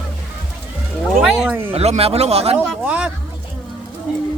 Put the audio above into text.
โอ้ย พัดลมแมวพัดลมออกกัน ออก